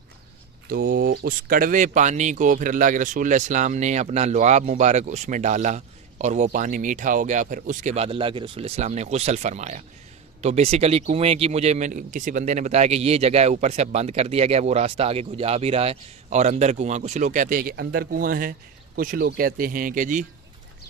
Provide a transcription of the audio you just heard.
तो उस कड़वे पानी को फिर अल्लाह के रसूल इस्लाम ने अपना लुआब मुबारक उसमें डाला और वो पानी मीठा हो गया। फिर उसके बाद अल्लाह के रसूल इस्लाम ने गुस्ल फरमाया। तो बेसिकली कुएं की मुझे किसी बंदे ने बताया कि ये जगह है, ऊपर से अब बंद कर दिया गया, वो रास्ता आगे को जा भी रहा है और अंदर कुआं। कुछ लोग कहते हैं कि अंदर कुआं है, कुछ लोग कहते हैं कि जी।